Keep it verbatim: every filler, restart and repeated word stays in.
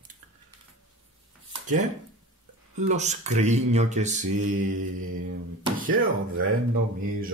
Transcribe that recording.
Και lo scrigno και εσύ. Τυχαίο? Δεν νομίζω.